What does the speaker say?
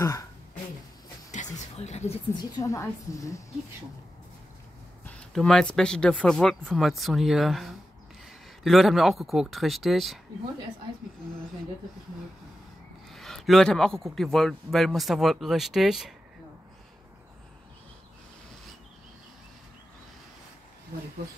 Ey, das ist voll, da sitzen sie jetzt schon an der Eisdiele. Geht schon. Du meinst Bäche der Wolkenformation hier. Ja. Die Leute haben ja auch geguckt, richtig? Ich wollte erst Eis mitbringen, aber das wäre derzeit geschmolzen. Die Leute haben auch geguckt, die Wellmusterwolken, richtig? Ja. Aber die kostet.